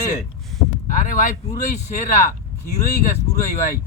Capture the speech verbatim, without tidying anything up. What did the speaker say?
আরে ভাই, পুরোই সেরা, ক্ষীরই গেছ পুরোই ভাই।